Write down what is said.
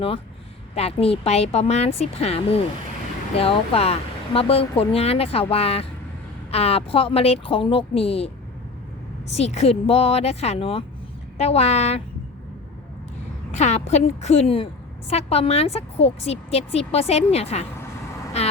เนาะ จากนี้ไปประมาณ15มื้อ เดี๋ยวก็มาเบิ่งผลงานนะคะว่า เพาะเมล็ดของนกนี่ สิขึ้นบ่เด้อค่ะเนาะแต่ว่า ถ้าเพิ่นขึ้นสักประมาณสัก60-70%เนี่ยค่ะ